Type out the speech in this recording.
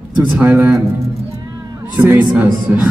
To Thailand. To meet us.